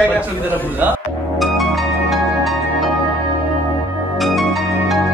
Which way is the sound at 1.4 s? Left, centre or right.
Centre.